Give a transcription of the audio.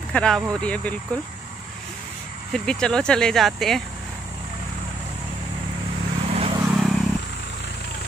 ख़राब हो रही है बिल्कुल, फिर भी चलो चले जाते हैं।